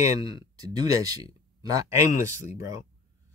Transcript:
To do that shit. Not aimlessly, bro.